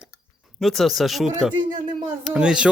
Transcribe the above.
Ну, це все шутка. Бродіння нема зовсім. Нічого.